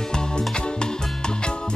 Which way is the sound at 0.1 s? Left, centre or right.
Centre.